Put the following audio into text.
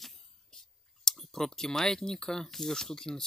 Пробки маятника, две штуки.